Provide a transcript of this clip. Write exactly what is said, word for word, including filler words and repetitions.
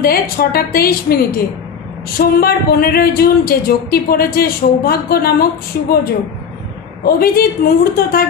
ছটা তেইশ মিনিটে। সোমবার পনেরোই জুন যে যোগটি পড়েছে সৌভাগ্য নামক শুভ যোগ। অভিজিৎ মুহূর্ত থাকবে।